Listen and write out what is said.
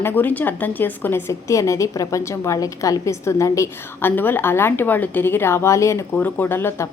గురించి అర్థం చేసుకునే శక్తి అనేది ప్రపంచం వాళ్ళకి కల్పిస్తుందండి. అందువల్ల అలాంటి వాళ్ళు తిరిగి రావాలి అని కోరుకోవడంలో తప్పు.